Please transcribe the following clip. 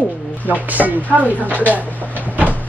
역시 하루 이상 끓여야 돼.